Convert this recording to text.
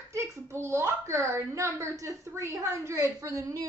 Optics Blocker, number to 300 for the New